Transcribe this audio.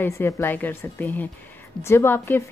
इसे अप्लाई कर सकते हैं। जब आपके